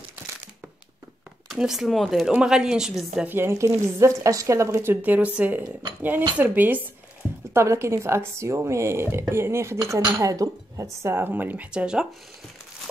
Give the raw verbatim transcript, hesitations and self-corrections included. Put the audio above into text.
نفس الموديل وما غاليينش بزاف، يعني كاينين بزاف الاشكال اللي بغيتو ديروا سي يعني service الطابله كاينين في اكسيون، يعني خديت أنا هادو هاد الساعة هما اللي محتاجه.